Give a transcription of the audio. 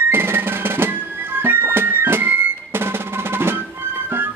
(no speech)